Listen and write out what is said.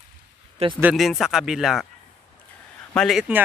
Tapos doon din sa kabila. Maliit nga.